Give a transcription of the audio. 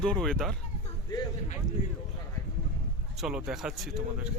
Weather, চলো দেখাচ্ছি তোমাদেরকে।